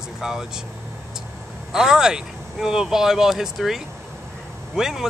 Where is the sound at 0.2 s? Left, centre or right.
Centre.